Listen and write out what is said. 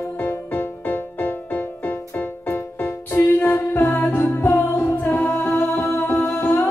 Tu n'as pas de portable.